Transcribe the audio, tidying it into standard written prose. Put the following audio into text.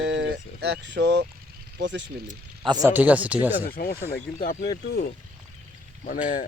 125 মিলি। আচ্ছা ঠিক আছে, ঠিক আছে, সমস্যা নাই, কিন্তু আপনি একটু মানে।